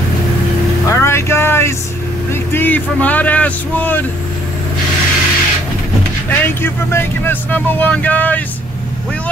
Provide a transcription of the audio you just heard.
All right, guys, Big D from Hot Ass Wood. Thank you for making us number one, guys. We